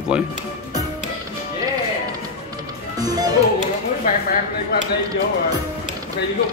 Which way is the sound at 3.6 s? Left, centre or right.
Left.